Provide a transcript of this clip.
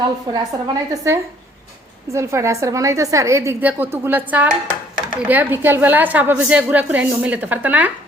জলফের আচার বানাইতেছে, জলফের আচার বানাইতেছে। আর এদিক দিয়ে কতগুলা চাল, এটা বিকালবেলা সাবা বেজে ঘুরা ঘুরে মিলাতে পারত না।